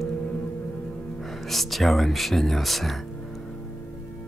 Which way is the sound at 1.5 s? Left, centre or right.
Centre.